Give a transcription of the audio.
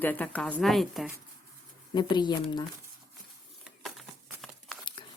Така, знаєте, неприємна.